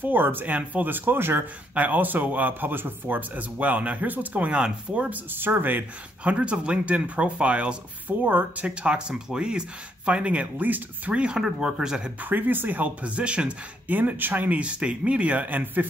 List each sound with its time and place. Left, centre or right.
0.0 s speech: right
0.5 s speech: right
1.8 s speech: right
5.1 s speech: right
6.2 s speech: right
8.2 s speech: right
8.6 s speech: centre
10.6 s speech: right
11.1 s speech: centre
12.2 s speech: right
13.8 s speech: right